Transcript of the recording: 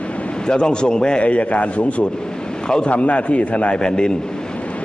จะต้องส่งไปให้อัยการสูงสุดเขาทำหน้าที่ทนายแผ่นดิน